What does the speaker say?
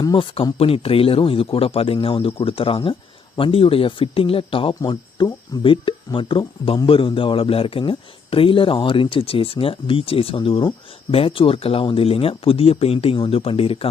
MF company ட்ரெய்லரும் இது கூட பார்த்தீங்கன்னா வந்து கொடுத்துறாங்க. வண்டியுடைய ஃபிட்டிங்கில் டாப் மற்றும் பெட் மற்றும் பம்பர் வந்து அவைலபிளாக இருக்குங்க. Trailer 6 inch சேஸுங்க. We chase வந்து வரும். பேட்ச் ஒர்க்கெல்லாம் வந்து இல்லைங்க. புதிய பெயிண்டிங் வந்து பண்ணியிருக்காங்க.